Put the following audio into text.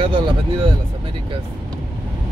A la Avenida de las Américas.